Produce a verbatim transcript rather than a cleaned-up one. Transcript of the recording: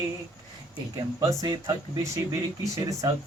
এই ক্যাম্পাসে থাকবে শিবির কিসের ছাত্র।